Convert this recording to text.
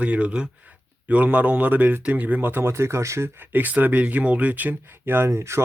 Geliyordu. Yorumlarda onlara belirttiğim gibi matematiğe karşı ekstra bir ilgim olduğu için yani şu